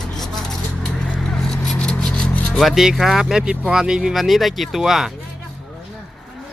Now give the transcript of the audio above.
สวัสดีครับ แม่พิมพรมีวันนี้ได้กี่ตัว